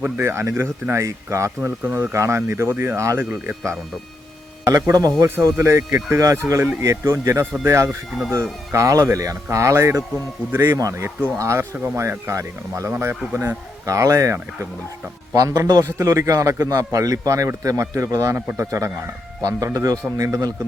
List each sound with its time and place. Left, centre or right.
0.0 s a man's voice: right
6.4 s speech: centre
6.8 s speech: right
7.9 s speech: centre
8.7 s speech: right
10.8 s a man's voice: right
13.8 s a man's voice: right
15.4 s a man's voice: right
19.5 s a man's voice: right